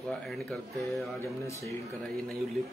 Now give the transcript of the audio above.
And करते हैं। आज हमने शेविंग कराई, नई लुक।